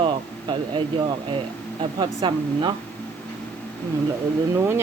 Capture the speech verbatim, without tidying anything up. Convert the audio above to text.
อกไอ้หยอกไอ้ไอ้พอดซัมเนาะ อืมหนู